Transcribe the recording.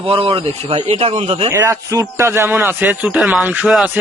বড় বড় দেখছি ভাই, এটা কোন জাতের? এরা চুটটা যেমন আছে, চুটের মাংস আছে।